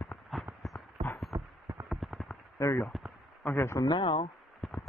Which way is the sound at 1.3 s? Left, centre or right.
Right.